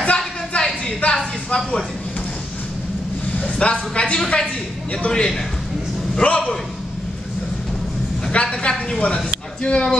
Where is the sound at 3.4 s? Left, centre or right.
Left.